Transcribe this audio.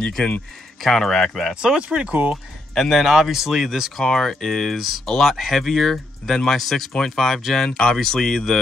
You can counteract that. So it's pretty cool. And then obviously this car is a lot heavier than my 6.5 gen. Obviously the